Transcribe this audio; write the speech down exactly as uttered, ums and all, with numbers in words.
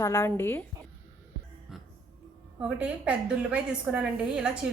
అండి. ఒకటి పెద్ద ఉల్లిపాయ తీసుకున్నానండి. ఇలా.